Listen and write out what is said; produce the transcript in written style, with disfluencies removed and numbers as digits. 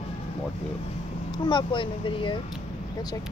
Marked up. I'm uploading a video. Go check.